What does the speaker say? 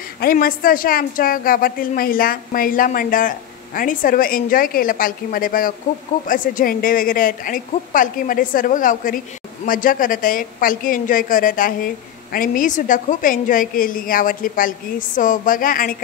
आणि मस्त अशा आमच्या गावातील महिला महिला मंडळ आणि सर्व एन्जॉय केलं पालखीमध्ये. बघा, खूप खूप असे झेंडे वगैरे आहेत आणि खूप पालखीमध्ये सर्व गावकरी मजा करत आहे, पालखी एन्जॉय करत आहे आणि मी सुद्धा खूप एन्जॉय केली गावातली पालखी. सो बघा आणि.